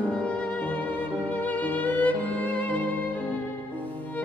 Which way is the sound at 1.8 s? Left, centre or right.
Left.